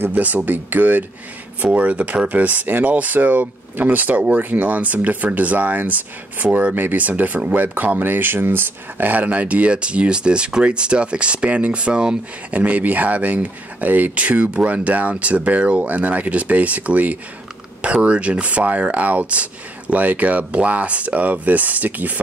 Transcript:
This will be good for the purpose. And also, I'm going to start working on some different designs for maybe some different web combinations. I had an idea to use this GreatStuff expanding foam and maybe having a tube run down to the barrel, and then I could just basically purge and fire out like a blast of this sticky foam.